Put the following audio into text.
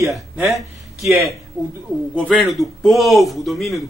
né? Que é o governo do povo, o domínio do